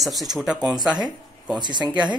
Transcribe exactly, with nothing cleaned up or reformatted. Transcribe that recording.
सबसे छोटा कौन सा है, कौन सी संख्या है?